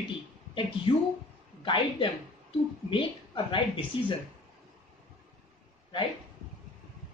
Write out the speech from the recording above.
That you guide them to make a right decision, right?